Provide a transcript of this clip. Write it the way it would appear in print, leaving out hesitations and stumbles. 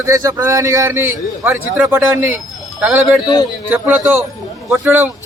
దేశ ప్రధాని గారిని వారి చిత్రపటాన్ని తగలబెడుతూ చెప్పులతో కొట్టడం.